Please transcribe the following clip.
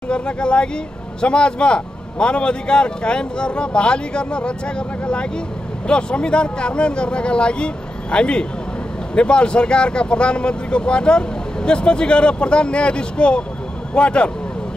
गर्नका लागि, समाजमा मानव अधिकार कायम गर्न, बहाली गर्न, रक्षा गर्नका लागि र संविधान कार्यान्वयन गर्नका लागि हामी नेपाल सरकारका प्रधानमन्त्रीको क्वार्टर, त्यसपछि गएर प्रधान न्यायाधीशको क्वार्टर।